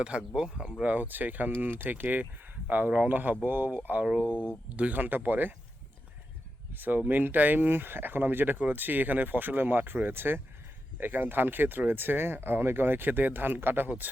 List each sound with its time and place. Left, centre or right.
0.0 s speech: centre
0.8 s speech: right
6.7 s speech: right